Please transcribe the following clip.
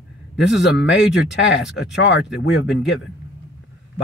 This is a major task, a charge that we have been given.